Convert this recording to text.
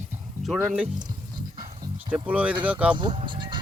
చూడండి, స్టెప్పులో ఇదిగా కాపు.